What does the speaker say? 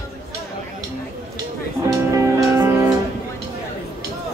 (no speech)